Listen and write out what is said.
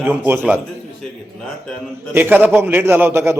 घेऊन पोहोचलात. मध्येच विषय घेतला त्यानंतर. एखादा फॉर्म लेट झाला होता का?